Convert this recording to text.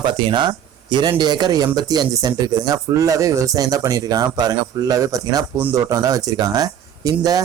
பார்த்தீங்கன்னா 2 acre 85 send இருக்குதுங்க. ஃபுல்லாகவே விவசாயம் தான் பண்ணிட்டு இருக்காங்க. பாருங்க, ஃபுல்லாகவே பார்த்தீங்கன்னா பூந்தோட்டம் தான் வச்சிருக்காங்க. இந்த